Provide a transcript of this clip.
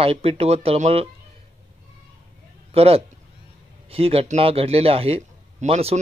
पायपीट व तळमळ करत ही घटना घडलेली आहे. मनसून.